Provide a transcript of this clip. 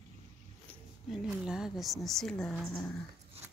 Nilalagas na sila.